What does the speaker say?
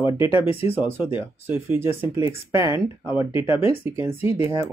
Our database is also there. So if you just simply expand our database, you can see they have